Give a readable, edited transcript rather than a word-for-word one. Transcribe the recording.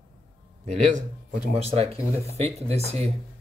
Beleza? Vou te mostrar aqui o defeito desse.